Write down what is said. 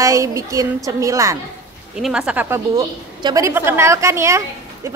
Bikin cemilan. Ini masak apa, Bu? Coba diperkenalkan ya.